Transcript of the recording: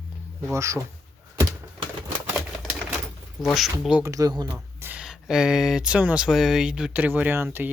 Ваш блок двигуна. Це у нас йдуть три варіанти.